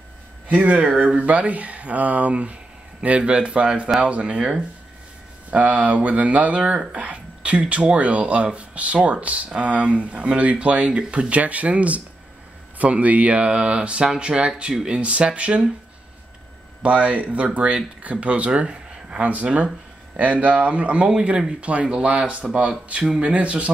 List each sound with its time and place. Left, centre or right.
0.5 s speech: right
7.0 s a sound: right
7.6 s speech: right
16.8 s speech: right
19.2 s speech: right